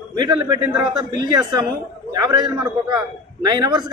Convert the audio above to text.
మీటర్లు పెట్టిన తర్వాత బిల్ చేస్తాము. యావరేజ్ మనకు ఒక 9 అవర్స్.